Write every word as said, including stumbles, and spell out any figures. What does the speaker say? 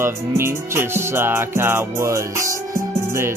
Me just like I was.